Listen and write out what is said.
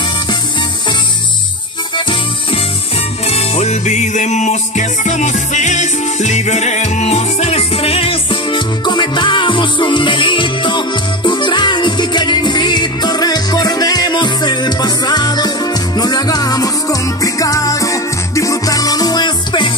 Olvidemos que somos ex, liberemos el estrés, cometamos un delito, tú tranqui que yo invito, recordemos el pasado, no lo hagamos complicado, disfrutarlo no es pecado.